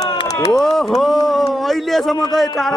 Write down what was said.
ओहो, अहिलेसम्मकै टाढा।